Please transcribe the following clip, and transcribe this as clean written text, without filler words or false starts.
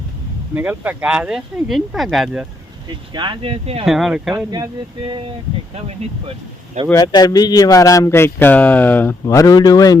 ને ગલપા ગાજે છે ગીનપા ગાજે. ગાજે છે. મારે ખબર નહીં. ગાજે છે કે ખબર નથી પડતી. હવે અત્યારે બીજી વાર આમ કઈક વરુડું હોય.